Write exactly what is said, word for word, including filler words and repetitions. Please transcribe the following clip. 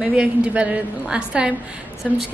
Maybe I can do better than last time. So I'm just